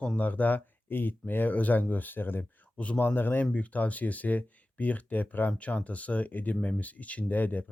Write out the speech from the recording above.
Konularda eğitmeye özen gösterelim. Uzmanların en büyük tavsiyesi bir deprem çantası edinmemiz, içinde deprem.